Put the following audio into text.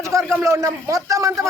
నియోజకవర్గంలో ఉన్న మొత్తం అంతా.